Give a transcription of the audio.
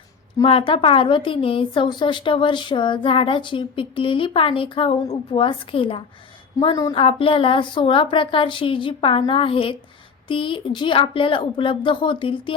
माता पार्वतीने 64 वर्ष झाडाची पिकलेली पाने खाऊन उपवास केला, म्हणून आपल्याला 16 प्रकारची जी पानं आहेत ती जी आपल्याला उपलब्ध होतील ती.